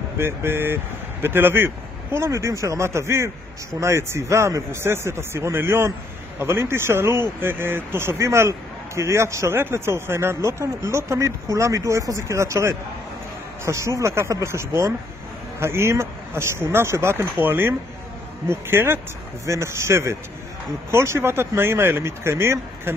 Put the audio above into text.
בתל אביב. כולם יודעים שרמת אביב, שכונה יציבה, מבוססת, עשירון עליון, אבל אם תשאלו תושבים על קריית שרת לצורך העניין, לא תמיד כולם ידעו איפה זה קריית שרת. חשוב לקחת בחשבון האם השכונה שבה אתם פועלים מוכרת ונחשבת. אם כל שבעת התנאים האלה מתקיימים,